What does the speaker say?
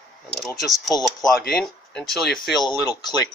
And it'll just pull the plug in until you feel a little click.